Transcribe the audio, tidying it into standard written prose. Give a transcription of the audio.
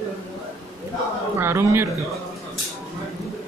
அருமையாக இருக்குது.